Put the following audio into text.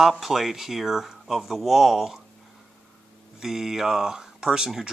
Top plate here of the wall, the person who